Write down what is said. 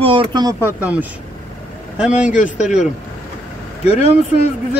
Hortumu patlamış. Hemen gösteriyorum. Görüyor musunuz güzel?